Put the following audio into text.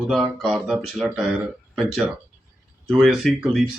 اوہدا کار دا پچھلا ٹائر پنکچر آ، جو اے سی کلدیپ۔